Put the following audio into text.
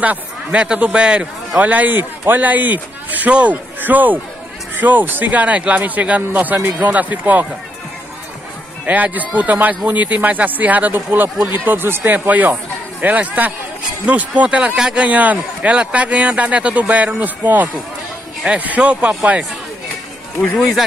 Da neta do Bério. Olha aí, olha aí. Show, show, show. Se garante. Lá vem chegando nosso amigo João das Pipocas. É a disputa mais bonita e mais acirrada do pula-pula de todos os tempos aí, ó. Ela está nos pontos, ela está ganhando. Ela está ganhando a neta do Bério nos pontos. É show, papai. O juiz